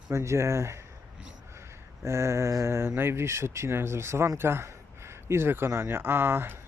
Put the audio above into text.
Będzie najbliższy odcinek z losowanka i z wykonania, a